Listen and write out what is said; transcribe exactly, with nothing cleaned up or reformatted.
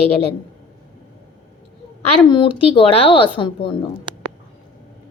গেলেন, আর মূর্তি গড়াও অসম্পূর্ণ।